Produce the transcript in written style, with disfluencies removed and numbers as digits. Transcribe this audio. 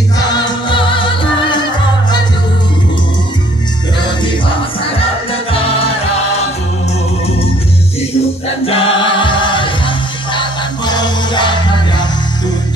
Demi bangsa dan negaramu, hidup dan jaya, kita akan pemuda karya.